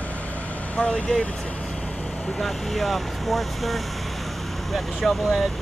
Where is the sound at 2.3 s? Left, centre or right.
Centre.